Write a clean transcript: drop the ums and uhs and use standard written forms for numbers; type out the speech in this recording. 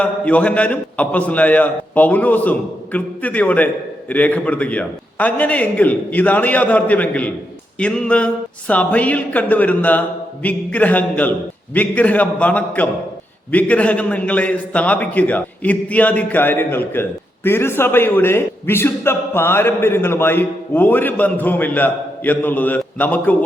യോഹന്നാനും അപ്പോസ്തലനായ പൗലോസും കൃത്യതയോടെ രേഖപ്പെടുത്തുകയാണ്. അങ്ങനെയെങ്കിൽ ഇതാണ് യാഥാർത്ഥ്യമെങ്കിൽ ഇന്ന് സഭയിൽ കണ്ടുവരുന്ന വിഗ്രഹങ്ങൾ, വിഗ്രഹ വണക്കം, വിഗ്രഹങ്ങളെ സ്ഥാപിക്കുക ഇത്യാദി കാര്യങ്ങൾക്ക് തിരുസഭയുടെ വിശുദ്ധ പാരമ്പര്യങ്ങളുമായി ഒരു ബന്ധവുമില്ല എന്നുള്ളത് നമുക്ക്.